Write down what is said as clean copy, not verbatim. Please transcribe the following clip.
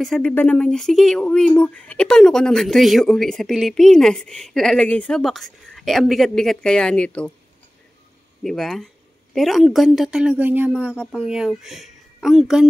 Sabi ba naman niya, sige, iuwi mo. Eh, paano ko naman ito iuwi sa Pilipinas? Ilalagay sa box. Eh, ang bigat-bigat kaya nito. Di ba? Pero ang ganda talaga niya, mga kapangyaw. Ang ganda.